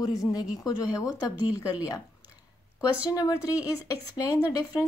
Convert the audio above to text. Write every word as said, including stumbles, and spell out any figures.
पूरी ज़िंदगी को जो है वो तब्दील कर लिया। Question number three is explain the difference।